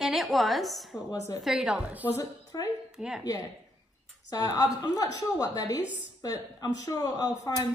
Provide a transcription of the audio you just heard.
And it was... What was it? $3. Was it 3? Yeah. Yeah. So I'm not sure what that is, but I'm sure I'll find.